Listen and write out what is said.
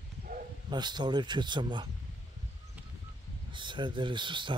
Na stoličicama sedeli su stari.